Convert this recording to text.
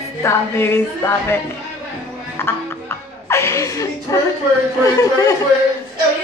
Stop, baby, stop it. Twerk, twerk, twerk, twerk, twerk.